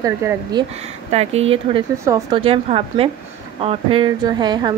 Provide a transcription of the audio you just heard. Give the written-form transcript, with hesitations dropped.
करके रख दिए ताकि ये थोड़े से सॉफ्ट हो जाएं भाप में। और फिर जो है हम।